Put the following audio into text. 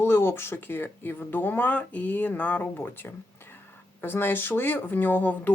Були обшуки і вдома, і на роботі. Знайшли в нього вдома.